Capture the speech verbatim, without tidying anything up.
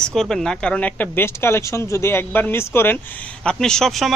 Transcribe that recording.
করবেন না, কারণ একটা বেস্ট কালেকশন যদি একবার মিস করেন আপনি সব সময়।